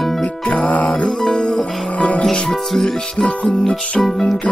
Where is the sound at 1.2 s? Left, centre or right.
Centre.